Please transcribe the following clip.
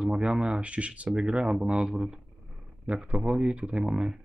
Rozmawiamy, a ściszyć sobie grę albo na odwrót, jak to woli. Tutaj mamy.